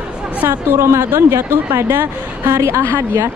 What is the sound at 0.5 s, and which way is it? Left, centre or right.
A woman's voice, right.